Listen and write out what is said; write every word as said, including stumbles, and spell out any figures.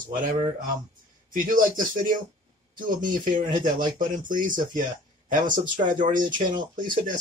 Whatever. Um, if you do like this video, do me a favor and hit that like button, please. If you haven't subscribed already to the channel, please hit that